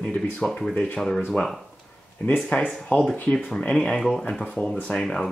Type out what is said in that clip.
Need to be swapped with each other as well. In this case, hold the cube from any angle and perform the same algorithm.